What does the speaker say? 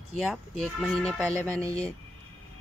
देखिए आप, एक महीने पहले मैंने ये।